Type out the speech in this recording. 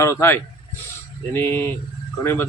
થાય એની ઘણી બધી.